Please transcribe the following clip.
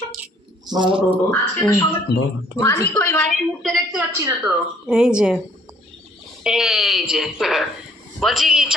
মানি কই? মানির মুখটা দেখতে পাচ্ছি না তো। এই যে। এই যে বলছি।